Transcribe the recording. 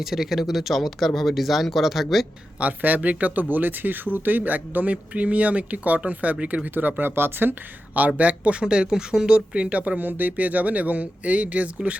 নিচের এখানে কিন্তু চমৎকারভাবে ডিজাইন করা থাকবে। আর ফ্যাব্রিকটা তো বলেছি শুরুতেই, একদমই প্রিমিয়াম একটি কটন ফ্যাব্রিকের ভিতরে আপনারা পাচ্ছেন। আর ব্যাক পোর্শনটা এরকম সুন্দর প্রিন্ট আপনার মধ্যেই পেয়ে যাবেন। এবং এই ড্রেসগুলোর